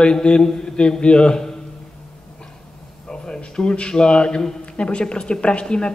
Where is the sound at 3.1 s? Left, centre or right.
Left.